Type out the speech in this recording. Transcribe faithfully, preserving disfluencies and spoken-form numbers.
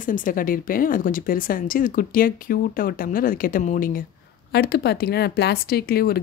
சைஸில் காட்டியிருப்பேன், அது கொஞ்சம் பெருசாக இருந்துச்சு. இது குட்டியாக க்யூட்டாக ஒரு டம்ளர், அதுக்கேற்ற மூடிங்க. அடுத்து பார்த்தீங்கன்னா நான் பிளாஸ்டிக்லேயே ஒரு